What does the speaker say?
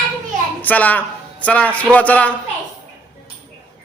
चला चला स्पृहा, चला.